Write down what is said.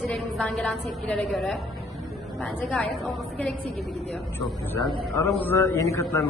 Seyircilerimizden gelen tepkilere göre bence gayet olması gerektiği gibi gidiyor. Çok güzel. Aramıza yeni katılan